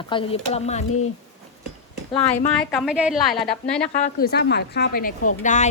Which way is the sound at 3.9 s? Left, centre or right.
Left.